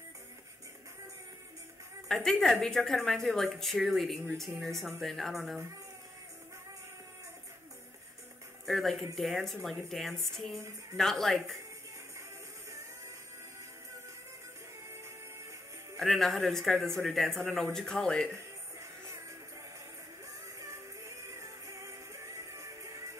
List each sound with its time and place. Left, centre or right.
2.0 s speech: centre
8.6 s speech: centre
16.0 s speech: centre
21.3 s music: right